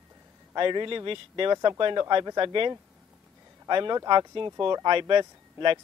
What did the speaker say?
I really wish there was some kind of iBus. Again, I'm not asking for iBus like